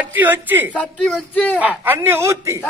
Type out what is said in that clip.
சட்டி வச்சு சட்டி வச்சு அண்ணி ஊத்தி.